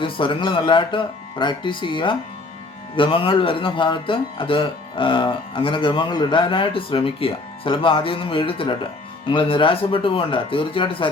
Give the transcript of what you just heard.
സ്വരങ്ങൾ നല്ലതായിട്ട് പ്രാക്ടീസ് ചെയ്യുക. ഗമങ്ങൾ വരുന്ന ഭാഗത്ത് അത് അങ്ങനെ ഗമങ്ങൾ ഇടാനായിട്ട് ശ്രമിക്കുക. ചിലപ്പോൾ ആദ്യമൊന്നും വീഴത്തില്ല കേട്ടോ. നിങ്ങൾ നിരാശപ്പെട്ടു പോകണ്ട. തീർച്ചയായിട്ടും.